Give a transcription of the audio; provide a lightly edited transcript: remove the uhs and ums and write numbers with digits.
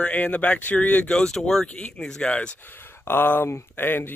And the bacteria goes to work eating these guys. And